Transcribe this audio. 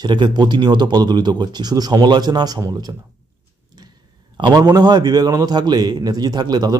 সেটাকে প্রতিনিয়ত পদদলিত করছে, শুধু সমালোচনা আর সমালোচনা। আমার মনে হয় বিবেকানন্দ থাকলে, নেতাজি থাকলে তাদের।